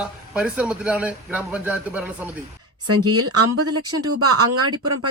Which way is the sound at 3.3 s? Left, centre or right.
Right.